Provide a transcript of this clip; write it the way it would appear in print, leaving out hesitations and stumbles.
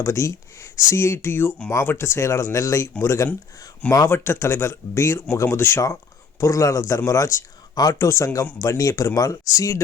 CITU மாவட்ட செயலாளர் நெல்லை முருகன், மாவட்ட தலைவர் பீர் முகமது ஷா, பொருளாளர் தர்மராஜ், ஆட்டோ சங்கம் வன்னிய பெருமாள்,